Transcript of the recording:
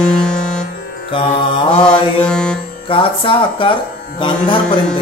काय, काचा आकार गांधारपर्यंत.